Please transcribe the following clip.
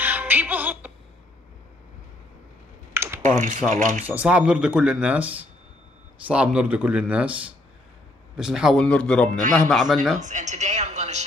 People who الله المستعان، الله المستعان. صعب نرضي كل الناس، صعب نرضي كل الناس، بس نحاول نرضي ربنا مهما عملنا. And today I'm going to